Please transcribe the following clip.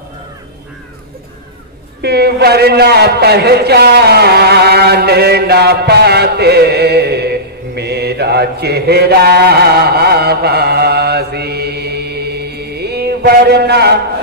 वरना पहचान ना पाते मेरा चेहरा गाजी, वरना।